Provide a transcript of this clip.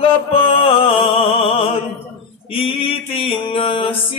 Iting.